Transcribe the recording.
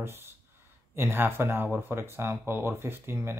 in half an hour, for example, or 15 minutes.